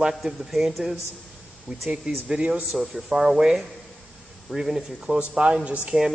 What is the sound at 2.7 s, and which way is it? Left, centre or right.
A man's voice, centre.